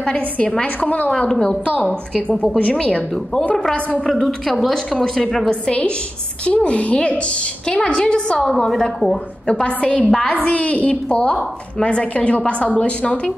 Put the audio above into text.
Aparecer, mas como não é o do meu tom, fiquei com um pouco de medo. Vamos pro próximo produto, que é o blush que eu mostrei pra vocês. Skin Hit. Queimadinha de sol é o nome da cor. Eu passei base e pó, mas aqui onde eu vou passar o blush não tem.